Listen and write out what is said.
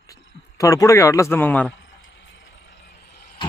थोडं पुढे घ्या वाटलंच तर मग मारा.